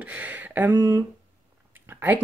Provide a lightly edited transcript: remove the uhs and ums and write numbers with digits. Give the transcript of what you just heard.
Eignet